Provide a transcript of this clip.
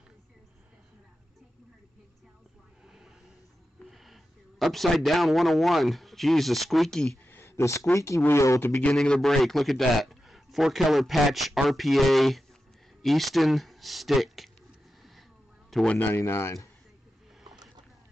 Upside down 101. Jeez, the squeaky wheel at the beginning of the break. Look at that. 4-color patch RPA Easton Stick to 199.